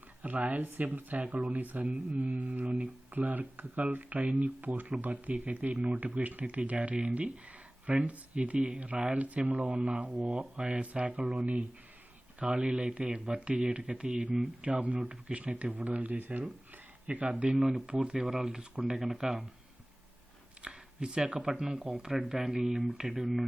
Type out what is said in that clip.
Rayalaseema శాఖలోని clerical training పోస్టుల భర్తీకి అయితే నోటిఫికేషన్ అయితే జారీ అయింది. ఫ్రెండ్స్, ఇది రాయలసీమలో ఉన్న ఆయా శాఖల్లోని ఖాళీలు అయితే భర్తీ చేయడానికైతే ఈ జాబ్ నోటిఫికేషన్ అయితే విడుదల చేశారు. ఇక దీనిలోని పూర్తి వివరాలు చూసుకుంటే కనుక, విశాఖపట్నం cooperative bank limited.